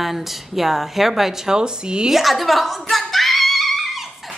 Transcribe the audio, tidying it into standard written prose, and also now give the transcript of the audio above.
And yeah, hair by Chelsea. Yeah, I did my own.